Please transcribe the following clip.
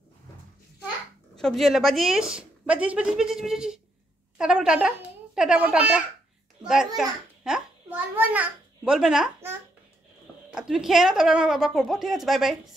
সবজি এলে বাজিস বাজিস বাজিস বাজিস বাজিস। টাটা বল, tata tata বল, tata. হ্যাঁ বলবো না, বলবে না? আর তুমি খেয়ে নাও, তারপরে আমার বাবা করবো, ঠিক আছে? Bye bye.